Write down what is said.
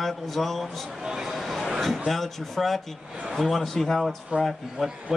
Zones. Now that you're fracking, we want to see how it's fracking. What